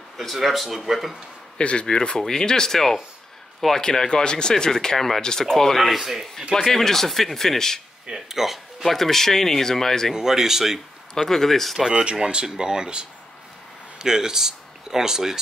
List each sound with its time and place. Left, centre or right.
0.2 s speech: centre
1.6 s speech: left; by 5.8 s centre
5.8 s speech: centre
6.5 s speech: centre
8.1 s speech: centre
8.8 s speech: centre
10.1 s speech: centre
11.1 s speech: centre
11.9 s speech: right